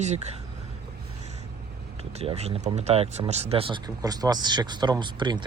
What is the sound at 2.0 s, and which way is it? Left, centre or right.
Speech, centre.